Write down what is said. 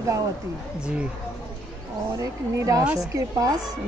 गावती जी। और एक निराश के पास।